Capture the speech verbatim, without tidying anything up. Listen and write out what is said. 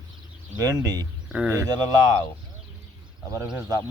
ভেন্ডি, এই যে হলো লাউ, আবার।